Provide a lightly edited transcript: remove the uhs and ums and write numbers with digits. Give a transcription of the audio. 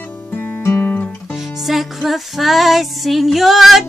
Sacrificing your